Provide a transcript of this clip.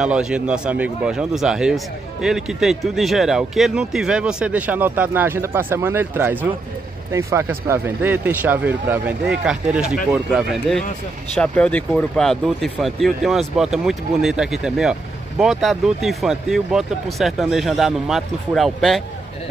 A lojinha do nosso amigo Bojão dos Arreios, ele que tem tudo em geral. O que ele não tiver, você deixa anotado na agenda para semana, ele traz, viu? Tem facas para vender, tem chaveiro para vender, carteiras de couro para vender, chapéu de couro para adulto, infantil. Tem umas botas muito bonitas aqui também, ó. Bota adulto infantil, bota pro sertanejo andar no mato, não furar o pé.